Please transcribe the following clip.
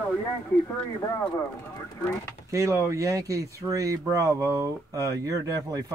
Yankee 3 Bravo. Kilo Yankee 3 Bravo, you're definitely